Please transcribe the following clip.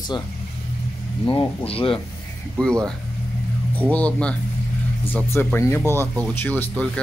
Но уже было холодно, зацепа не было, получилось только.